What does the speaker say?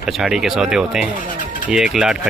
पछाड़ी के सौदे होते हैं। ये एक लाट।